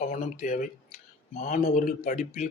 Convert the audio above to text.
கவனம் தேவை. மாணவர்கள் படிப்பில்.